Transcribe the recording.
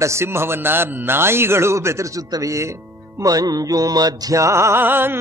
ಸಿಂಹವನ್ನ ನಾಯಿಗಳು ಬೆದರಿಸುತ್ತವೆಯೇ? ಮಂಜು ಮಧ್ಯಾನ್.